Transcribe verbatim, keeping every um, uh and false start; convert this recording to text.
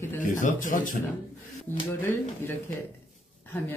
그래서 천천히. 이거를 이렇게 하면.